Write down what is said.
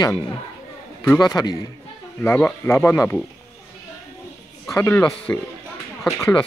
불가사리, 라바나부, 카를라스, 카클라스.